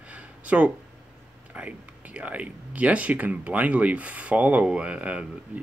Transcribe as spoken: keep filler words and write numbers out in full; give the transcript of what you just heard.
So I, I guess you can blindly follow a, a,